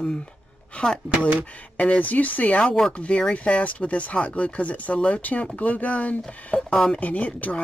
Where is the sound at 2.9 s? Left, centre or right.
Left.